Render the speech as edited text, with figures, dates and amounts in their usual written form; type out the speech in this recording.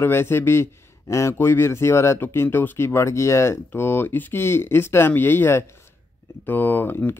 वैसे भी कोई भी रिसीवर है तो कीमत उसकी बढ़ गई है, तो इसकी इस टाइम यही है। तो।